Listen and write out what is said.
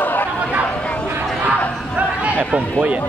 ពងអង្គុយ។